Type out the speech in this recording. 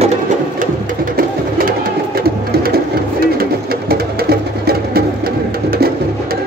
(no speech)